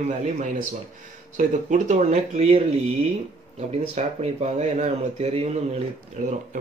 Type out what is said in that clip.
Value -1. So இதை கொடுத்த உடனே கிளியர்லி அப்படின்னு ஸ்டார்ட் பண்ணியிருப்பாங்க. ஏன்னா நம்மளுக்கு தெரியும்னு நம்ம எழுதுறோம்.